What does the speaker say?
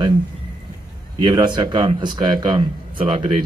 Այն եվրասիական հսկայական ծրագրերի։